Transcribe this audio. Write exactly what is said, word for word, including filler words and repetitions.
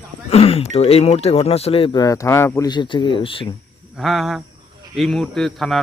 তো এই মুহূর্তে ঘটনাস্থলে আহ, থানা পুলিশের থেকে এসেছেন? হ্যাঁ হ্যাঁ এই মুহূর্তে থানার।